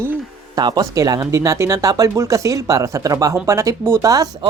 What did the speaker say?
Tapos kailangan din natin ng tapal Vulcaseal para sa trabahong panakip butas.